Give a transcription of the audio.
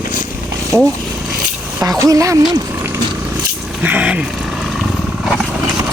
โอ้ ปลาคุยล่ามนั่น นั่น